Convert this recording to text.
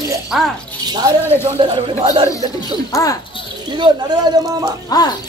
Narayana counter அவருடைய பாதாரம். இது ஒரு நடராஜ மாமா.